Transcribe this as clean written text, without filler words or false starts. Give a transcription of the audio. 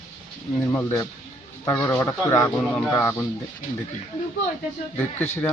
নির্মল দেব। তারপরে হঠাৎ করে আগুন, আমরা আগুন দেখি, দেখে সেটা।